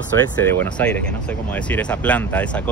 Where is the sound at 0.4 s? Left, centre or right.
Centre.